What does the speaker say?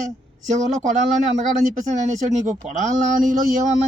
చివరిలో కొడాలి నాని అందగాడని చెప్పేసి అనేసాడు. నీకు కొడాలి నానిలో ఏమన్నా.